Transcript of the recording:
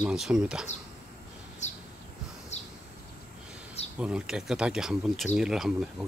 많습니다. 오늘 깨끗하게 한번 정리를 한번 해보겠습니다.